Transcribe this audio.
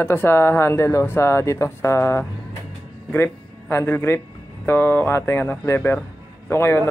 Ito sa handle, oh, sa dito sa grip, handle grip. Ito ating ano, lever. So ngayon,